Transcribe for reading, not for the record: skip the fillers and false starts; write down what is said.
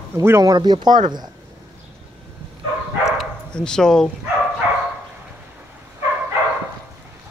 And we don't want to be a part of that. And so